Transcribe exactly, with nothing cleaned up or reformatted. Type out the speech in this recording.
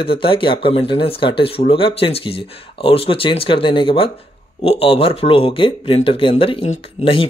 देता है कि आपका maintenance cartridge full हो गया, आप चेंज कीजिए। और उसको चेंज कर देने के बाद वो ओवरफ्लो होके प्रिंटर के अंदर इंक नहीं।